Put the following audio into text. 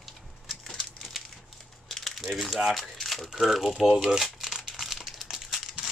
Maybe Zach or Kurt will pull the.